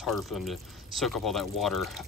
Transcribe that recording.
Harder for them to soak up all that water.